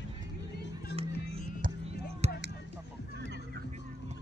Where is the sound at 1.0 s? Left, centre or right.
Right.